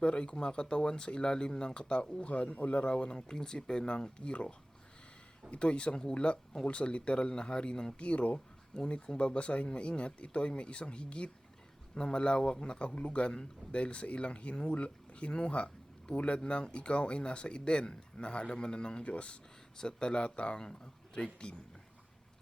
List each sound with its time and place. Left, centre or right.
0.0 s speech: left
19.8 s a man's voice: centre